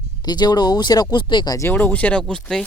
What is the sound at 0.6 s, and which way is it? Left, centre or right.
Speech, left.